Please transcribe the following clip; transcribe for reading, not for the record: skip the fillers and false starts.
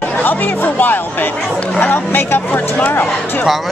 I'll be here for a while, but I'll make up for it tomorrow, too. Promise?